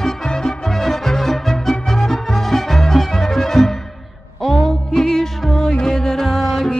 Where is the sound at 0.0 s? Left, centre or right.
Centre.